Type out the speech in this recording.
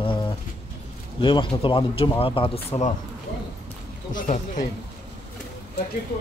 اليوم إحنا طبعا الجمعة بعد الصلاة مش فاتحين.